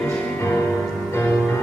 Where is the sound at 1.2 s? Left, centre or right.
Centre.